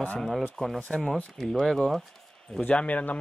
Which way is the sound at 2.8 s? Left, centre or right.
Left.